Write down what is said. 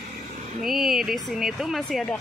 Nih, di sini tuh masih ada.